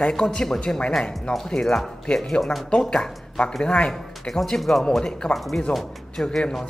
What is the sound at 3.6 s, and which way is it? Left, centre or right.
Speech, left.